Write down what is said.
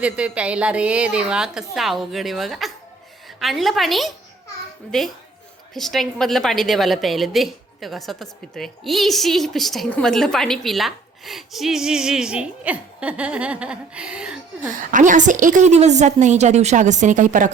देतोय प्यायला रे देवा, कसं अवघड आहे बघा. आणलं पाणी? दे. फिश टँकमधलं पाणी दे मला प्यायला दे. तो का स्वतःच पितोय. E शी, फिश टँकमधलं पाणी पिला. शी शी शी शी. आणि असे एकही दिवस जात नाही ज्या दिवशी अगस्त्यने काही पराक्रम.